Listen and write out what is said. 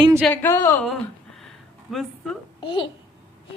نينجا جو. بصوا.